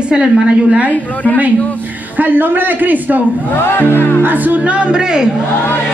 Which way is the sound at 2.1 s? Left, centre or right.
Right.